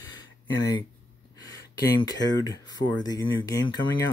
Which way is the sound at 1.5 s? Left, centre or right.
Centre.